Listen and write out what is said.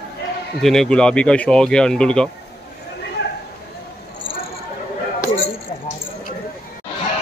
जिन्हें गुलाबी का शौक़ है अंडुल का।